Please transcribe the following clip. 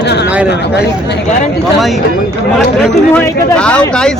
नाही नाही नाही, काहीच नाही. मामाई. हाव, काहीच.